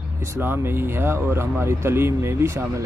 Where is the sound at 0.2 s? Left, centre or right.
Right.